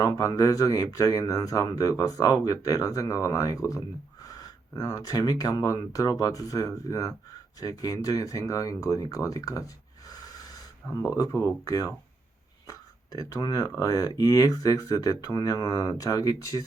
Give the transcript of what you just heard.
반대적인 입장에 있는 사람들과 싸우겠다 이런 생각은 아니거든요. 그냥 재밌게 한번 들어봐 주세요. 그냥 제 개인적인 생각인 거니까 어디까지 한번 읊어볼게요. EXX 대통령은 자기